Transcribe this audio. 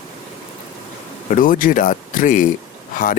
রোজ রাত্রে।